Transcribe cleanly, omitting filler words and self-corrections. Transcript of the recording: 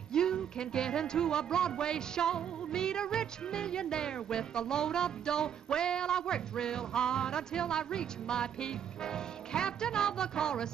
You can get into a Broadway show, meet a rich millionaire with a load of dough. Well, I worked real hard until I reached my peak. Captain of the chorus.